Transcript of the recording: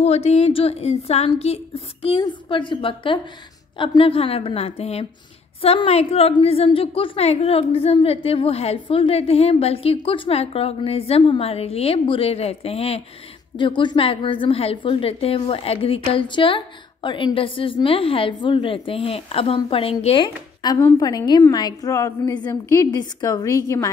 होते हैं जो इंसान की स्किन पर चिपक कर अपना खाना बनाते हैं। सब माइक्रो ऑर्गेनिज्म, जो कुछ माइक्रो ऑर्गेनिज्म रहते हैं वो हेल्पफुल रहते हैं, बल्कि कुछ माइक्रो ऑर्गेनिज्म हमारे लिए बुरे रहते हैं। जो कुछ micro organism helpful रहते हैं वो एग्रीकल्चर और इंडस्ट्रीज में हेल्पफुल रहते हैं। अब हम पढ़ेंगे माइक्रो ऑर्गेनिज्म की डिस्कवरी के।